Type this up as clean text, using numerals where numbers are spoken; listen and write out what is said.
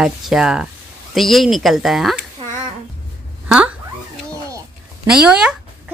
अच्छा, तो यही निकलता है। हाँ हाँ, नहीं होया।